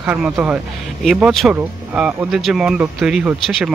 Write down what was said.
মতো হয়। এবছরও ওদের যে মণ্ডপ তৈরি হচ্ছে সে।